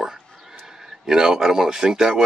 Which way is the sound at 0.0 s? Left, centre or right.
Centre.